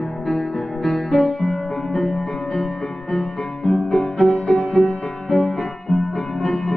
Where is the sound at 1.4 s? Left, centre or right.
Centre.